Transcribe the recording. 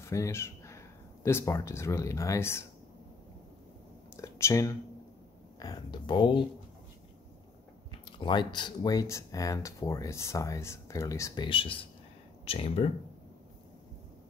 Finish. This part is really nice. The chin and the bowl, lightweight and for its size fairly spacious chamber.